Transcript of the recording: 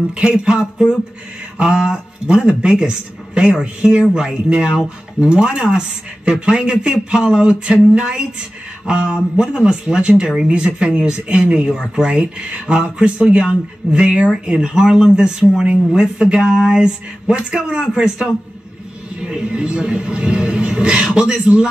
K-pop group, one of the biggest. They are here right now. ONEUS. They're playing at the Apollo tonight. One of the most legendary music venues in New York, right? Crystal Young there in Harlem this morning with the guys. What's going on, Crystal? Well, there's